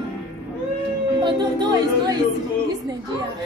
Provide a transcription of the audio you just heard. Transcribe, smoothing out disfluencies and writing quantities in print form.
Although it's not easy, this Nigeria.